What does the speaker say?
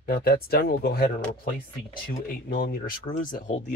Now that that's done, we'll go ahead and replace the two 8mm screws that hold the